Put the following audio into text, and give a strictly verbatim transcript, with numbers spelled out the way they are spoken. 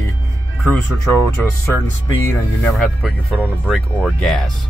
Cruise control to a certain speed, and you never have to put your foot on the brake or gas.